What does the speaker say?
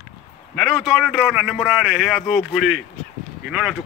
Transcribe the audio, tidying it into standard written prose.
Na rĩu tondũ ndĩrona nĩ mũrarehe athũngũ rĩ, in order to.